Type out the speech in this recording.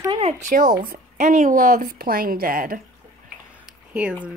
Kind of chills, and he loves playing dead. He is.